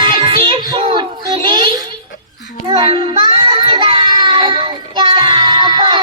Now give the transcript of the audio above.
फुटली धमाकेदार.